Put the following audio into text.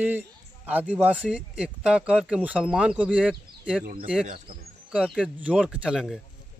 आदिवासी एकता करके मुसलमान को भी एक एक एक करके जोड़ के चलेंगे।